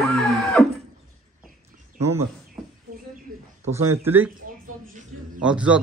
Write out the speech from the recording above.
Nomer 97lik 600.